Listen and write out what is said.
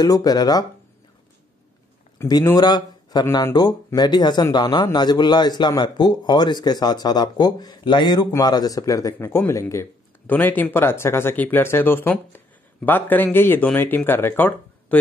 Pereira, Binura Fernando, मेडी हसन राना, नाजिबुल्लाह इस्लाम अप्पू और इसके साथ साथ आपको लाहिरू कुमारा जैसे प्लेयर देखने को मिलेंगे। दोनों ही टीम पर अच्छा खासा की प्लेयर्स है दोस्तों। बात करेंगे ये दोनों ही टीम का रिकॉर्ड। तो।